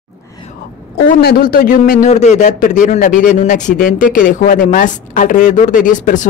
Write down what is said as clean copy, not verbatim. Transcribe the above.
Un adulto y un menor de edad perdieron la vida en un accidente que dejó además alrededor de 10 personas.